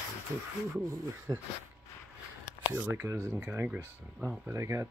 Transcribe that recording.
I feel like I was in Congress. Oh, but I got